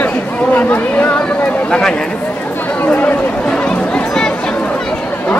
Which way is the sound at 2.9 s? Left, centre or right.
Left.